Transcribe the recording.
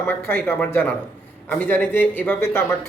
তামাক খায় এটা আমার জানা নেই। আমি জানি যে এভাবে তামাক।